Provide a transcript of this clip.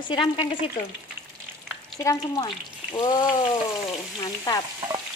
Siramkan ke situ. Siram semua. Wow, mantap.